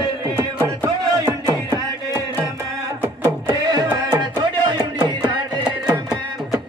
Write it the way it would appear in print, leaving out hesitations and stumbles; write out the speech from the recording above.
रेवड़ छोड़ो इंडी।